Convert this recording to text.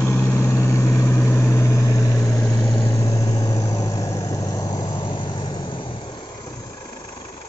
(no speech)